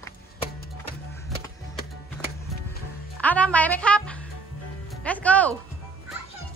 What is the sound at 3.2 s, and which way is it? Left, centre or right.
Speech, centre.